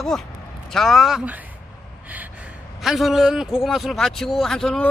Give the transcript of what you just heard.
자, 한 손은 고구마 순을 받치고 한 손은.